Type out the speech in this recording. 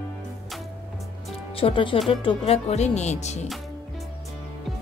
ছোট ছোট টুকরা করে নিয়েছি।